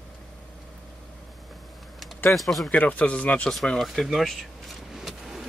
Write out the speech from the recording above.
W ten sposób kierowca zaznacza swoją aktywność.